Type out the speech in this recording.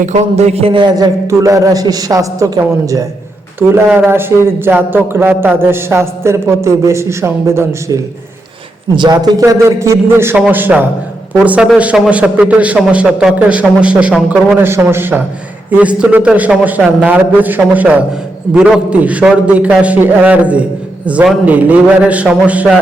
এখন দেখে নেওয়া যাক তুলা রাশির স্বাস্থ্য কেমন যায়। তুলা রাশির জাতকরা তাদের স্বাস্থ্যের প্রতি বেশি সংবেদনশীল। জাতিকাদের কিডনির সমস্যা, প্রস্রাবের সমস্যা, পেটের সমস্যা, ত্বকের সমস্যা, সংক্রমণের সমস্যা, স্থূলতার সমস্যা, নার্ভের সমস্যা, বিরক্তি, সর্দি, কাশি, অ্যালার্জি, জন্ডি, লিভারের সমস্যা।